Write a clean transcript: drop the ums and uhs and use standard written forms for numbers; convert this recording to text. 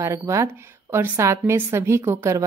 मुबारकबाद और साथ में सभी को करवा।